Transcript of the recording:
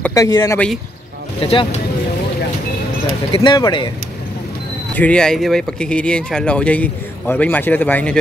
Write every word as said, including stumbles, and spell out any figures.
पक्का खीरा ना भाई चाचा? अच्छा अच्छा, कितने में पड़े हैं? खीरी आई थी भाई, पक्की खीरी है, इंशाल्लाह हो जाएगी। और भाई माशाल्लाह से भाई ने जो।